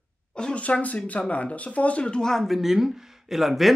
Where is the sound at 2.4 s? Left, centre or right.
Centre.